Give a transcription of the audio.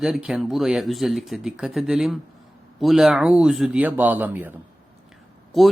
Derken buraya özellikle dikkat edelim. Kul a'uzu diye bağlamayalım. Kul.